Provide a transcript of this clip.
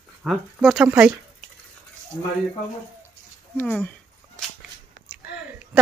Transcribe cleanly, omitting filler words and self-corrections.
Ha? Bor thang phai.